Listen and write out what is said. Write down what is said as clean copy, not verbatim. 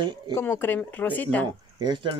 Como crema rosita. No, esta.